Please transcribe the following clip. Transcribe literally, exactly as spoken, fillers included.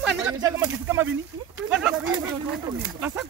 Kama kitu kama bini. Basa.